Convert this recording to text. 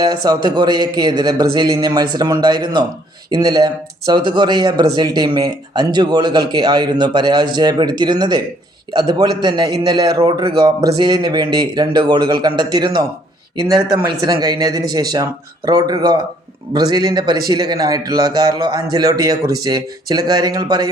South കൊറിയയ്ക്ക് എതിരെ ബ്രസീലിന് മത്സരമുണ്ടായിരുന്നു. ഇന്നലെ south Korea Brazil team 5 ഗോളുകൾക്ക് ആയിരുന്നു പരാജയപ്പെടുത്തിയിരുന്നത്. അതുപോലെ തന്നെ ഇന്നലെ റോഡ്രിഗോ ബ്രസീലിന് വേണ്ടി 2 ഗോളുകൾ കണ്ടെത്തിയിരുന്നു. ഇന്നലത്തെ മത്സരം കഴിഞ്ഞതിന് ശേഷം റോഡ്രിഗോ ബ്രസീലിന്റെ പരിശീലകനായിട്ടുള്ള കാർലോ ആഞ്ചലോട്ടിയെക്കുറിച്ച് ചില കാര്യങ്ങൾ.